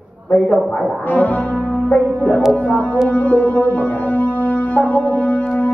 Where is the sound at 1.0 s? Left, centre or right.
Left.